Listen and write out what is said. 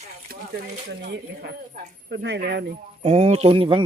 มันจะมีตัวนี้นี่ค่ะเพิ่นให้แล้วนี่ โอ้ตัวนี้วัง